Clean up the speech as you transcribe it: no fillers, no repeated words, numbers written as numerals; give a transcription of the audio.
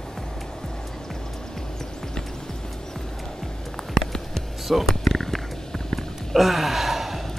So.